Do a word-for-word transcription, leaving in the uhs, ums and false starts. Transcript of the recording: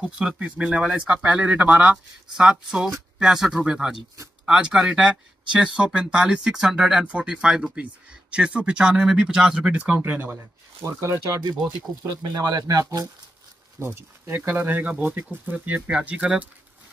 खूबसूरत पीस मिलने वाला है। इसका पहले रेट हमारा सात सौ पैंसठ रुपए था जी, आज का रेट है छह सौ पैंतालीस, six hundred and forty five rupees. छह सौ पिचानवे में भी पचास रुपए डिस्काउंट रहने वाला है। और कलर चार्ट भी बहुत ही खूबसूरत मिलने वाला है इसमें आपको। लो जी, एक कलर रहेगा बहुत ही खूबसूरत, ये प्याजी कलर।